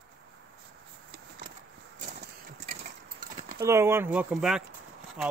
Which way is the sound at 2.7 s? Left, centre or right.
Right.